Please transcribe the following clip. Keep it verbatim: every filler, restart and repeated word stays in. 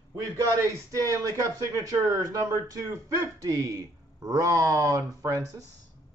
We've got a Stanley Cup signatures, number two fifty, Ron Francis.